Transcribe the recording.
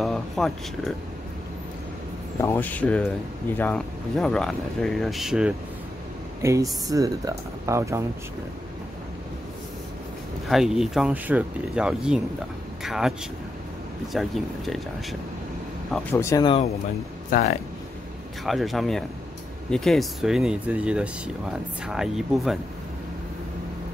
画纸，然后是一张比较软的，这个是 A4 的包装纸，还有一张是比较硬的卡纸，比较硬的这张是。好，首先呢，我们在卡纸上面，你可以随你自己的喜欢裁一部分。